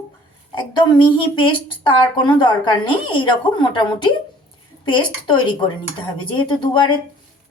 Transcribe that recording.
একদম মিহি পেস্ট তার কোনো দরকার নেই, এইরকম মোটামুটি পেস্ট তৈরি করে নিতে হবে। যেহেতু দুবারে।